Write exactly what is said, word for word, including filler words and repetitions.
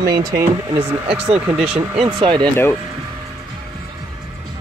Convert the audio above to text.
Maintained and is in excellent condition inside and out.